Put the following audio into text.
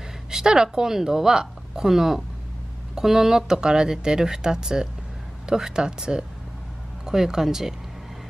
そしたら今度はこのノットから出てる2つと2つ、こういう感じ。